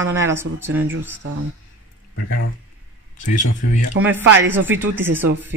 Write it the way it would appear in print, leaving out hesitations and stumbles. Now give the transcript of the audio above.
Non è la soluzione giusta. Perché no? Se li soffio via. Come fai? Li soffi tutti se soffi.